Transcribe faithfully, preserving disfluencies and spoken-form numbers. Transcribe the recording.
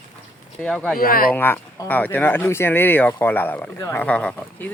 တယောက်ကရန်ကုန်ကဟုတ်ကျွန်တော်အလှူရှင်လေးတွေရောခေါ်လာတာပါဗျဟုတ်ဟုတ်ဟုတ်ဟုတ်။